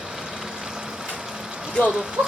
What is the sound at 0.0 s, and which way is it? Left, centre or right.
Vehicle, centre.